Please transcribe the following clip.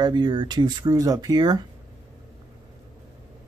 Grab your two screws up here.